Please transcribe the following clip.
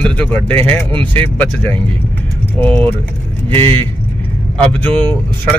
अंदर जो गड्ढे हैं उनसे बच जाएंगे। और ये अब जो सड़क।